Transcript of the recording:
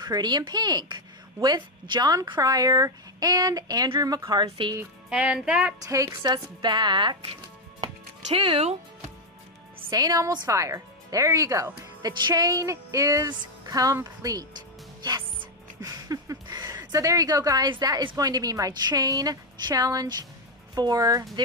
Pretty in Pink with Jon Cryer and Andrew McCarthy. And that takes us back to St. Elmo's Fire. There you go. The chain is complete. Yes. So there you go, guys. That is going to be my chain challenge for the